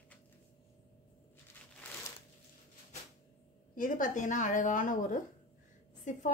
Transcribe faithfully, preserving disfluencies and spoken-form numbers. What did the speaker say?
இது பார்த்தீங்கன்னா அழகான ஒரு சிஃபான்.